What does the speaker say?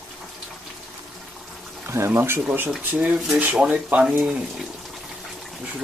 হ্যাঁ, মাংস কষাচ্ছে, বেশ অনেক পানি।